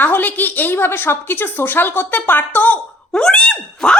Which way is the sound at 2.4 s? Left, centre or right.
Left.